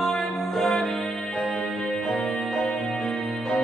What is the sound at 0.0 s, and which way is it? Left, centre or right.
Music, centre.